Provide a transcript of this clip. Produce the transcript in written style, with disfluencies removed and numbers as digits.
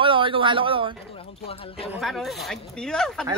Lỗi rồi, anh Tùng hai lỗi rồi. Một phát thôi, anh tí nữa.